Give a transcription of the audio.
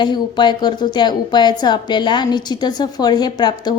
उपाय करतो त्या उपायाचं आपल्याला निश्चितच फळ हे प्राप्त.